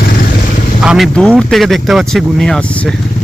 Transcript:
আমি দূর থেকে দেখতে পাচ্ছি গুনিয়া আসছে।